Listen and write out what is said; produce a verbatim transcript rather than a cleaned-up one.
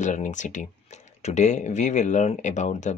Learning City. Today we will learn about the